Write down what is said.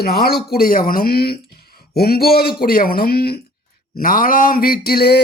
4 கூடியவனும் 9 கூடியவனும் 4ஆம் வீட்டிலே.